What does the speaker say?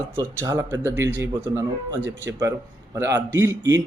తో చాలా పెద్ద డీల్ చేయబోతున్నాను అని చెప్పారు. మరి ఆ డీల్ ఏంటి?